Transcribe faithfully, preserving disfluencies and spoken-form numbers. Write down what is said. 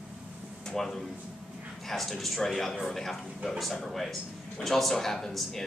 One of them has to destroy the other, or they have to go their separate ways, which also happens in.